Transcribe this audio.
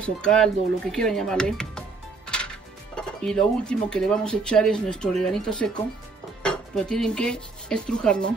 O caldo, lo que quieran llamarle. Y lo último que le vamos a echar es nuestro oreganito seco, pero tienen que estrujarlo.